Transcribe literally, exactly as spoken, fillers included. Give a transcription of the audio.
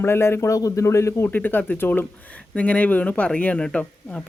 നമ്മളെല്ലാവരും കൂടെ ഇതിനുള്ളിൽ കൂട്ടിയിട്ട് കത്തിച്ചോളും എന്നിങ്ങനെ വേണു പറയുകയാണ് കേട്ടോ. അപ്പോൾ.